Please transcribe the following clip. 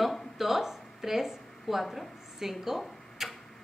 2, 3, 4, 5.